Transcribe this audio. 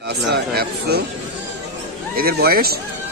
লাসা অ্যাপসো। এদের বয়স?